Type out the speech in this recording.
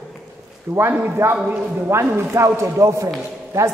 The one without a door frame. That's